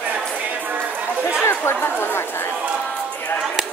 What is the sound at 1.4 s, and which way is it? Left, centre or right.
Speech, left.